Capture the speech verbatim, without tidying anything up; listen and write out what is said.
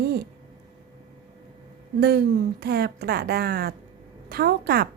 หนึ่ง แถบกระดาษ เท่ากับ